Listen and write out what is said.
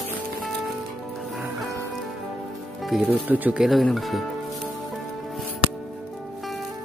Biru 7 kilo ini Mas.